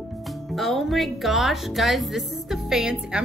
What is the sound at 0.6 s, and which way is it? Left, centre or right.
Speech, centre.